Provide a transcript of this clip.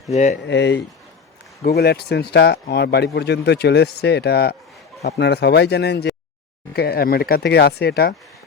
যে এই গুগল অ্যাডসেন্সটা আমার বাড়ি পর্যন্ত চলে এসছে। এটা আপনারা সবাই জানেন যে আমেরিকা থেকে আসে এটা।